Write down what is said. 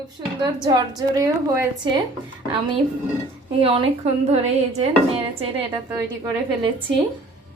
খুব সুন্দর ঝরঝরেও হয়েছে। আমি অনেকক্ষণ ধরে এই যে নেড়ে চেড়ে এটা তৈরি করে ফেলেছি।